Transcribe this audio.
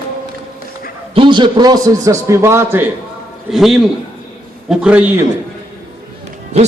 Дуже просить заспівати гімн України. Ви